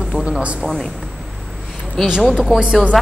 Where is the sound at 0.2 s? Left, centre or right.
Right.